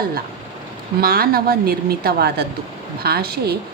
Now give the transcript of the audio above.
ಅಲ್ಲ, ಮಾನವ ನಿರ್ಮಿತವಾದದ್ದು. ಭಾಷೆ.